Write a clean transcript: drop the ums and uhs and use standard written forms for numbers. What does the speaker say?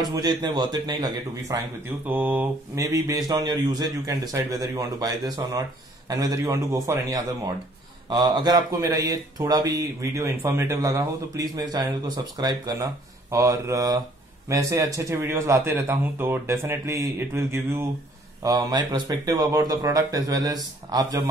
मुझे इतने worth it नहीं लगे, to be frank with you. तो maybe based on your usage you can decide whether you want to buy this or not and whether you want to go for any other mod. अगर आपको मेरा ये थोड़ा भी video informative लगा हो तो प्लीज मेरे चैनल को सब्सक्राइब करना, और मैं ऐसे अच्छे अच्छे वीडियोस लाते रहता हूँ, तो definitely it will give you my perspective about the product as well as आप जब।